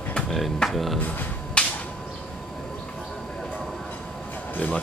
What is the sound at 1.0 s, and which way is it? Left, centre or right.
Speech, left.